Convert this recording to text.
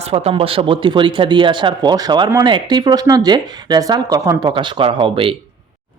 প্রথম বর্ষ ভর্তি পরীক্ষা দিয়ে আসার পর সবার মনে একটি প্রশ্ন যে রেজাল্ট কখন প্রকাশ করা হবে।